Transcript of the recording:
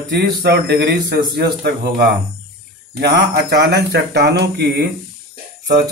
2500 degree Celsius तक होगा। यहाँ अचानक चट्टानों की।